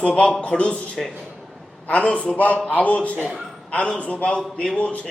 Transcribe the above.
સ્વભાવ ખડૂસ છે, આનો સ્વભાવ આવો છે, આનો સ્વભાવ તેવો છે.